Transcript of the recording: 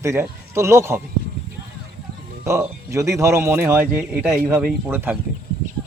যায় তো লোক হবে। তো যদি ধরো মনে হয় যে এটা এইভাবেই পড়ে থাকবে।